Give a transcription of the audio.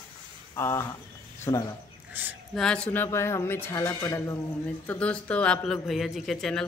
आ सुना ला। ना सुना पाए, हमें छाला पड़ल बा मुँह में। तो दोस्तों, आप लोग भैया जी के चैनल।